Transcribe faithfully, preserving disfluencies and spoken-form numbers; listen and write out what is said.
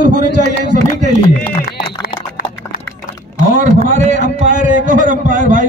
होने चाहिए इन सभी के लिए। और हमारे अंपायर, एक और अंपायर भाई।